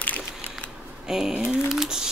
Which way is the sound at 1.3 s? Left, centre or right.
Right.